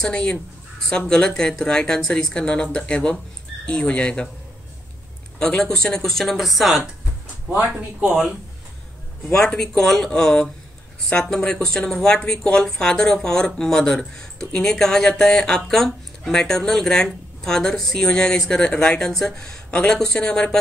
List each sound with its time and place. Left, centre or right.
0.0 s speech: centre
5.6 s speech: centre
7.7 s speech: centre
9.6 s speech: centre